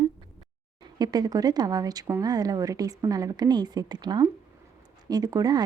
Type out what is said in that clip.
இப்போ இதுக்கு ஒரு தவா வச்சுக்கோங்க. அதில் 1 டீஸ்பூன் அளவுக்கு நெய் சேர்த்துக்கலாம். இது கூட